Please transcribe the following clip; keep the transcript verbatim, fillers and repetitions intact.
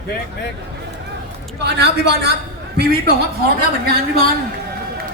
เบรกเบรก พี่บอลครับพี่บอลครับพี่วิทย์บอกว่าพร้อมแล้วเหมือนกันพี่บอล